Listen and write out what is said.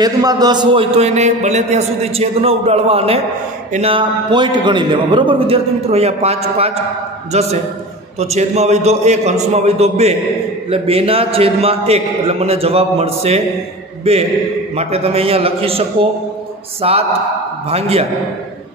છેદમાં 10 હોય તો એને બને ત્યાં સુધી છેદ ન ઉડાડવા અને એના પોઈન્ટ ગણી લેવા, બરોબર વિદ્યાર્થી મિત્રો? અહીંયા 5 5 જશે તો છેદમાં વધ્યો 1, અંશમાં વધ્યો 2, એટલે 2ના છેદમાં 1, એટલે મને જવાબ મળશે 2. માટે તમે અહીંયા લખી શકો 7 ભાંગ્યા.